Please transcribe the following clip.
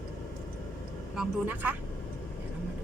ลองดูนะคะ เดี๋ยวเรามาดู